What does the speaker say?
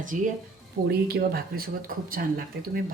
भाजी पोळी किंवा भाकरीसोबत खूप छान लागते. तुम्ही.